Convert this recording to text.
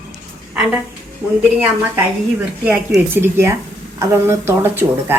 ആണ്ട് മുന്തിരിങ്ങ അമ്മ കഴുകി വൃത്തിയാക്കി വെച്ചിരിക്കുക. അതൊന്ന് തുടച്ചു കൊടുക്കുക.